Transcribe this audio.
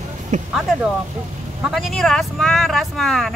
Ada dong. Makanya ini Rasman, Rasman.